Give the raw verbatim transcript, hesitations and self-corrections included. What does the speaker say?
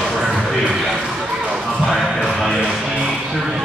For number two. Umpire L I S T, service.